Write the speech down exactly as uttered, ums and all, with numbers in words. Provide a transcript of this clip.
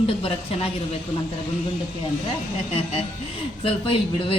ಗುಂಡಕ್ಕೆ ಬರೋಕ್ಕೆ ಚೆನ್ನಾಗಿರಬೇಕು ನಂತರ ಗುಂಡು ಗುಂಡಕ್ಕೆ ಅಂದರೆ ಸ್ವಲ್ಪ ಇಲ್ಲಿ ಬಿಡಬೇಕು.